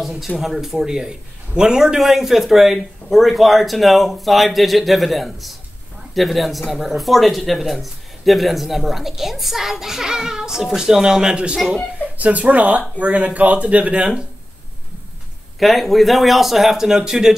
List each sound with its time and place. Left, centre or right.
0.0 s a man's voice: centre
11.5 s speech: centre
12.2 s speech: right
15.6 s speech: centre